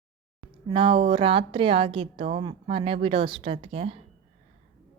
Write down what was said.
ನಾವು ರಾತ್ರಿ ಆಗಿತ್ತು ಮನೆ ಬಿಡೋ ಅಷ್ಟೊತ್ತಿಗೆ.